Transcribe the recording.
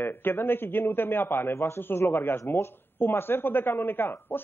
Και δεν έχει γίνει ούτε μια παρέμβαση στους λογαριασμούς που μας έρχονται κανονικά. Πώς